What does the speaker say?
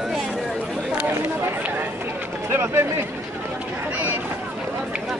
Sebas, ven, ven.